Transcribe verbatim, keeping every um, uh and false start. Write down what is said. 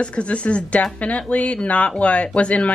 Because this is definitely not what was in my